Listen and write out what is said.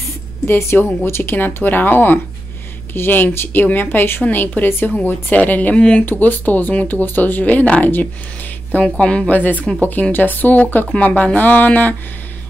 Desse iogurte aqui natural, ó. Que, gente, eu me apaixonei por esse iogurte, sério, ele é muito gostoso, muito gostoso de verdade. Então, como às vezes com um pouquinho de açúcar, com uma banana.